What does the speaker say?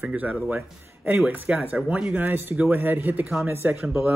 Fingers out of the way. Anyways, guys, I want you guys to go ahead, hit the comment section below.